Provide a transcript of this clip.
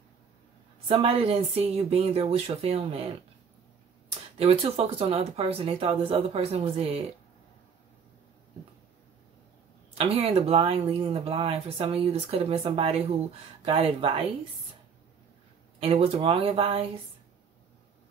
Somebody didn't see you being their wish fulfillment. They were too focused on the other person. They thought this other person was it. I'm hearing the blind leading the blind. For some of you, this could have been somebody who got advice and it was the wrong advice.